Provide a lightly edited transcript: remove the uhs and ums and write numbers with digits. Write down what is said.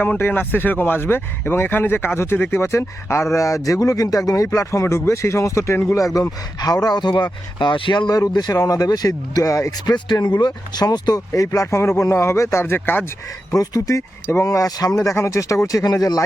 যেমন ট্রেন আসছে সেরকম আসবে। এবং এখানে যে কাজ হচ্ছে দেখতে পাচ্ছেন, আর যেগুলো কিন্তু একদম এই প্ল্যাটফর্মে ঢুকবে সেই সমস্ত ট্রেনগুলো একদম হাওড়া অথবা শিয়ালদহের উদ্দেশ্যে রওনা দেবে। সেই এক্সপ্রেস ট্রেনগুলো সমস্ত এই প্ল্যাটফর্মের ওপর নেওয়া হবে। তার যে কাজ প্রস্তুতি এবং সামনে দেখানোর চেষ্টা করছি এখানে যে।